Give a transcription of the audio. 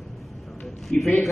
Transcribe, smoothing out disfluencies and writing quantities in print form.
If a